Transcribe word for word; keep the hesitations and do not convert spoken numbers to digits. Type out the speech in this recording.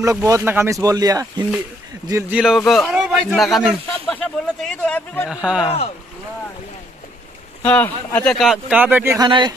लोग बहुत नकामिस बोल लिया हिंदी जी जी लोगों को नकामिस। सब भाषा बोलना चाहिए तो एवरीवन। हाँ हाँ अच्छा, कहाँ कहाँ बैठ के खाना है?